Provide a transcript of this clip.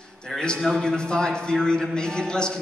There is no unified theory to make it less.